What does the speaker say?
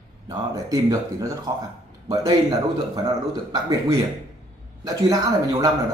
Đó, để tìm được thì nó rất khó khăn. Bởi đây là đối tượng phải nói là đối tượng đặc biệt nguy hiểm, đã truy nã này mà nhiều năm rồi.